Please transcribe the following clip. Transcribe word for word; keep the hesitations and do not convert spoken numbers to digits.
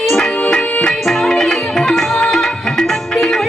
Kaliyamma, பக்தி.